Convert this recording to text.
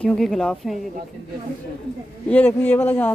क्योंकि गिलाफ हैं। ये देखो, ये देखो, ये वाला।